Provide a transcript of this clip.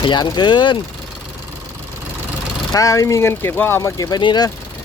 ขยันเกิน ถ้าไม่มีเงินเก็บก็เอามาเก็บไว้นี่นะ